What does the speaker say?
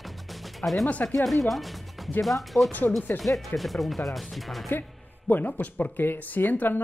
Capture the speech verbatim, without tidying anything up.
Además, aquí arriba lleva ocho luces L E D, que te preguntarás, ¿y para qué? Bueno, pues porque si entran